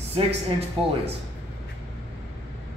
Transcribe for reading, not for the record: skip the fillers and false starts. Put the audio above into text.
6-inch pulleys.